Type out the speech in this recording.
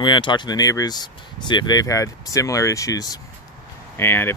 I'm going to talk to the neighbors, see if they've had similar issues, and if